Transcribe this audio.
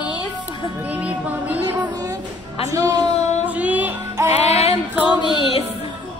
비비보미. 안녕. G M 보미스.